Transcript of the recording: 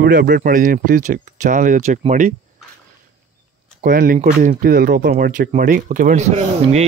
Video update ಮಾಡಿದ್ದೀನಿ, please check channel ಇದೆ, check ಮಾಡಿ. ಕೊನೆಯಲ್ಲಿ ಲಿಂಕ್ ಕೊಟ್ಟಿದ್ದೀನಿ, ಪ್ಲೀಸ್ ಎಲ್ಲರೂ ಓಪನ್ ಮಾಡಿ ಚೆಕ್ ಮಾಡಿ. ಓಕೆ ಫ್ರೆಂಡ್ಸ್, ನಿಮಗೆ.